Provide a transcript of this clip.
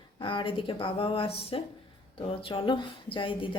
আর এদিকে বাবাও আসছে। তো চলো যাই দিদা।